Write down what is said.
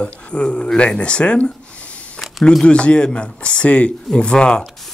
l'ANSM. Le deuxième, c'est on va